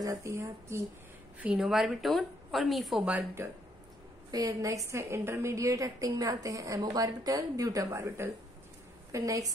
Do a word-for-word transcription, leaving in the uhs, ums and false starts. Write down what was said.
जाती है आपकी फिनोबार्बिटोन और मीफोबार्बिटल। फिर नेक्स्ट है इंटरमीडिएट एक्टिंग में आते हैं एमोबार्बिटल, ब्यूटाबार्बिटल। फिर नेक्स्ट।